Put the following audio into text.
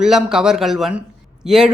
உள்ளம் கவர் கள்வன், 7.